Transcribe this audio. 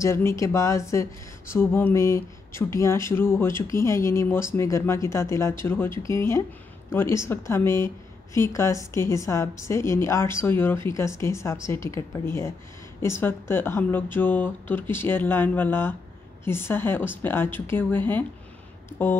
Germany के बाज़ सूबों में छुट्टियां शुरू हो चुकी हैं, यानी मौसम गर्मा की तातीलात शुरू हो चुकी हुई हैं। और इस वक्त हमें फ़ी कस के हिसाब से यानी 800 यूरो फ़ी कस के हिसाब से टिकट पड़ी है। इस वक्त हम लोग जो तुर्किश एयरलाइन वाला हिस्सा है उसमें आ चुके हुए हैं। और।